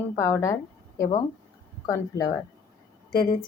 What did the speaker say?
Powder এবং cornflour. দিয়ে দিচ্ছি।